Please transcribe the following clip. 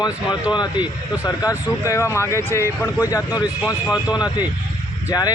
મળતો નથી. તો સરકાર શું કહેવા માગે છે એ પણ કોઈ જાતનો રિસ્પોન્સ મળતો નથી. જ્યારે